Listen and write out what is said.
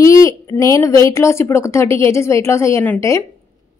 నేను weight loss ఇప్పుడు ఒక 30 kgs weight loss అయ్యానంటే.